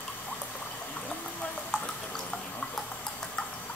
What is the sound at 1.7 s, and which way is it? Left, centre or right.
Water, centre.